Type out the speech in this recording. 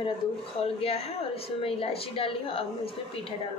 मेरा दूध खौल गया है और इसमें मैं इलायची डाली है। अब मैं इसमें पीठा डालूँ।